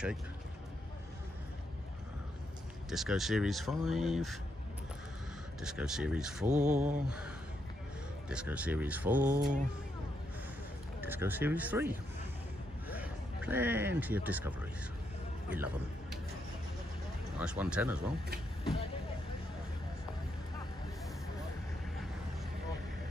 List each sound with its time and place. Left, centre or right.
2.9 s speech: centre
5.6 s speech: centre
9.3 s speech: right
11.0 s speech: centre
15.5 s speech: centre
17.4 s speech: centre